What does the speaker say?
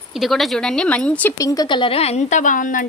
ఇది కూడా చూడండి, మంచి పింక్ కలర్, ఎంత బాగుందంటే.